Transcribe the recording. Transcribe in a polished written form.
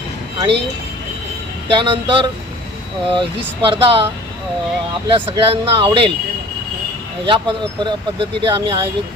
आणि त्यानंतर ही स्पर्धा आपल्या सगळ्यांना आवडेल या पद्धतीने आम्ही आयोजित.